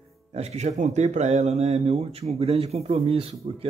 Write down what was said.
Acho que já contei para ela, né? Meu último grande compromisso, porque